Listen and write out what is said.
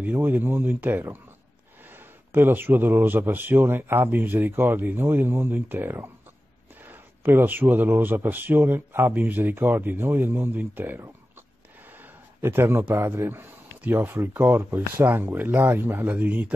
Di noi del mondo intero. Per la sua dolorosa passione, abbi misericordia di noi del mondo intero. Per la sua dolorosa passione, abbi misericordia di noi del mondo intero. Eterno Padre, ti offro il corpo, il sangue, l'anima, la divinità.